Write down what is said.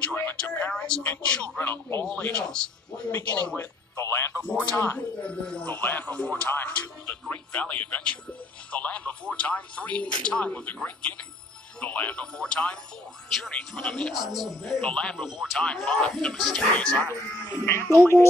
Enjoyment to parents and children of all ages, beginning with The Land Before Time, The Land Before Time 2, The Great Valley Adventure, The Land Before Time 3, The Time of the Great Giving, The Land Before Time 4, Journey Through the Mists, The Land Before Time 5, The Mysterious Island, and the latest.